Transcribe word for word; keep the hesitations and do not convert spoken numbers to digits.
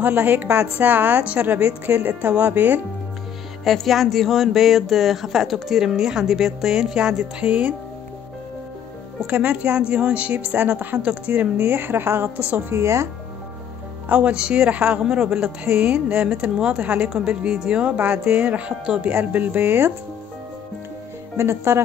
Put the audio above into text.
هلا هيك بعد ساعة تشربت كل التوابل. في عندي هون بيض خفقته كتير منيح، عندي بيضتين، في عندي طحين، وكمان في عندي هون شيبس أنا طحنته كتير منيح، رح اغطسه فيها. أول شي رح اغمره بالطحين مثل ما واضح عليكم بالفيديو، بعدين رح احطه بقلب البيض من الطرف.